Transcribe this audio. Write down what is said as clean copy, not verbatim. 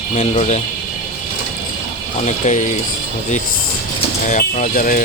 Main রোডে অনেকটাই risk. আপনারা যারা